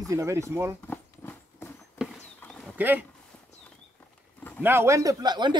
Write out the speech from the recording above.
In a very small. Okay. Now when the